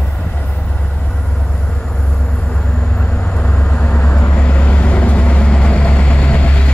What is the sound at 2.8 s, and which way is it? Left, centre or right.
Vehicle, centre.